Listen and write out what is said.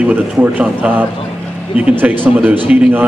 With a torch on top. You can take some of those heating irons.